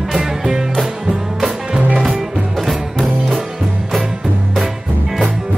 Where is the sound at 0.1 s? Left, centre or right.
Centre.